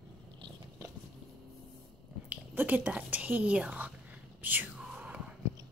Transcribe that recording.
Look at that tail.